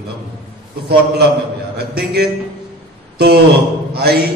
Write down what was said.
तो फॉर्मूला में हम यहाँ रख देंगे, तो आई।